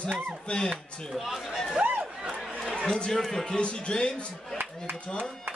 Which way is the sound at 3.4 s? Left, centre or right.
Left.